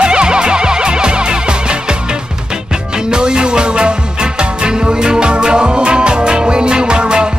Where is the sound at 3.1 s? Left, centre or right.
Right.